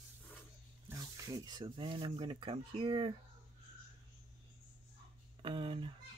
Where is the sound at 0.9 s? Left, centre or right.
Centre.